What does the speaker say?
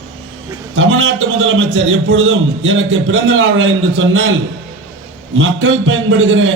தமிழ்நாட்டு முதலமைச்சர் எப்பொழுதும் எனக்கு பிறந்த நாள் என்று சொன்னால் மக்கள் பயன்படுகிற.